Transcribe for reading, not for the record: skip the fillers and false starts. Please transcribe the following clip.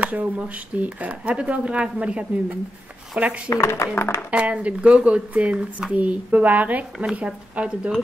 Zomers, die heb ik wel gedragen, maar die gaat nu in mijn collectie weer in. En de Gogo Tint, die bewaar ik, maar die gaat uit de doos.